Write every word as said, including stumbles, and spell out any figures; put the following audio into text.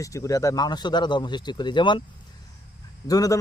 সৃষ্টি করি, অর্থাৎ মানুষের দ্বারা ধর্ম সৃষ্টি করি। যেমন জৈন ধর্ম।